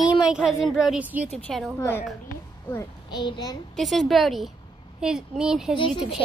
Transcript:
Me and my cousin Brody's YouTube channel. Look. Look, Aiden. This is Brody. Me and his YouTube channel.